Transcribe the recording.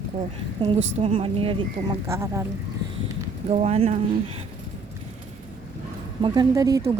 Ko kung gusto man nila dito mag-aral. Gawa ng maganda dito.